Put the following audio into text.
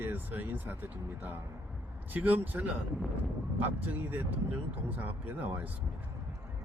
에서 인사드립니다. 지금 저는 박정희 대통령 동상 앞에 나와 있습니다.